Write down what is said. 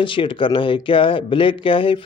Differentiate करना है, क्या है ब्लैक क्या है।